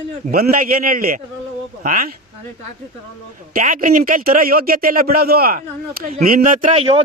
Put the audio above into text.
ಬಂದಾಗ ಏನ್ ಹೇಳಿ? ಹಾ, ಟ್ಯಾಕ್ಟ್ರಿ ನಿನ್ ಕೈಲಿ ತರ ಯೋಗ್ಯತೆ ಇಲ್ಲ ಬಿಡೋದು. ನಿನ್ನ ಹತ್ರ.